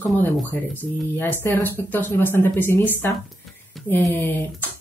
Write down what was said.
Como de mujeres. Y a este respecto soy bastante pesimista.